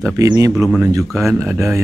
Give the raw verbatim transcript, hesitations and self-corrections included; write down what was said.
Tapi ini belum menunjukkan ada.